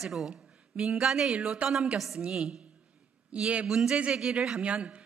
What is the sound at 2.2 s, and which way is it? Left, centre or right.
Speech, centre.